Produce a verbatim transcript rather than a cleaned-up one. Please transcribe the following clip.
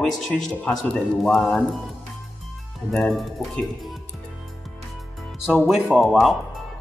Always change the password that you want, and then okay. So wait for a while.